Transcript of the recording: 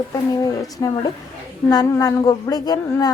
ನೀವೇ ಯೋಚನೆ ಮಾಡಿ. ನನಗೊಬ್ಳಿಗೆ.